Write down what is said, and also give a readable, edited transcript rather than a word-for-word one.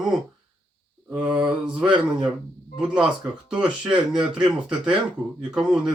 Тому звернення, будь ласка, хто ще не отримав ТТН-ку і кому не